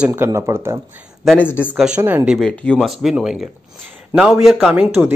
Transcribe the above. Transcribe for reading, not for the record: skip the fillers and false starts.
करना पड़ता है। Then is discussion and debate, you must be knowing it. Now we are coming to the